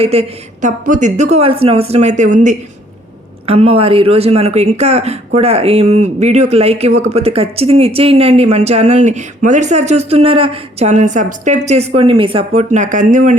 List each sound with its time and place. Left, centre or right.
0.0 s speech: right